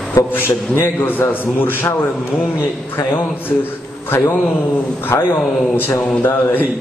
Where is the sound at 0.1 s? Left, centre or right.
Left.